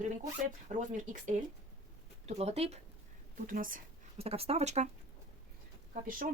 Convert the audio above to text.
Гривень коштує, розмір XL. Тут логотип, тут у нас ось така вставочка, капюшон.